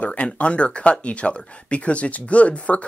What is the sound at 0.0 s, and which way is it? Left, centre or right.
Speech, left.